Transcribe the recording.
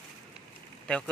Teo.